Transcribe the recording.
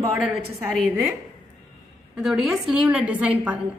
Border வச்ச சாரீ இது. இதோடைய ஸ்லீவ்ல டிசைன் பாருங்க.